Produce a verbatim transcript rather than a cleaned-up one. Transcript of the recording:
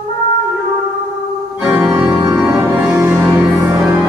(no speech)